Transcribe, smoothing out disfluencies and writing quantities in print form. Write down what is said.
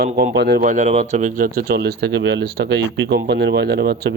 কোম্পানির ব্রয়লারের বাচ্চা বিক্রি হচ্ছে 40 থেকে 42 টাকা। ইপি কোম্পানির ব্রয়লারের বাচ্চা।